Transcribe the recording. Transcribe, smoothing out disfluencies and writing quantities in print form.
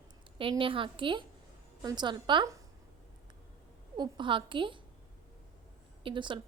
ಎಣ್ಣೆ ಹಾಕಿ ಒಂದು ಸ್ವಲ್ಪ ಉಪ್ಪು ಹಾಕಿ ಇದು ಸ್ವಲ್ಪ.